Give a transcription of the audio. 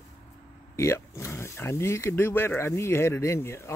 Yep, I knew you could do better. I knew you had it in you.